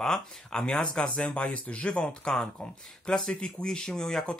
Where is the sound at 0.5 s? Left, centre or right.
Centre.